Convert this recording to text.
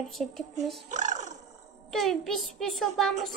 Hepsi. Dur, biz bir sobamız.